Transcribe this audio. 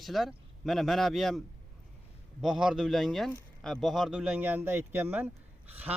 Mana bu ham bahorda ulangan. Bahorda ulanganda aytganman.